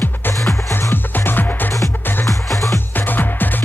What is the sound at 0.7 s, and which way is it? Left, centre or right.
Music, left.